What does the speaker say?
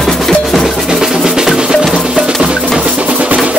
(no speech)